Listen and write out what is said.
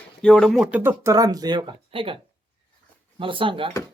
एवढं मोठं दप्तर आणलंय हो का, आहे का? मला सांगा.